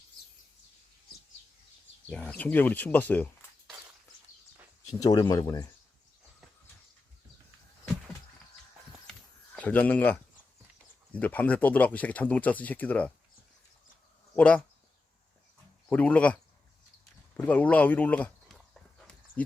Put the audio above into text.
야, 청개구리 처음 봤어요. 진짜 오랜만에 보네. 잘 잤는가? 니들 밤새 떠들어갖고 이 새끼 잠도 못 잤어, 이 새끼들아. 오라. 보리 올라가. 보리 빨리 올라가, 위로 올라가. 이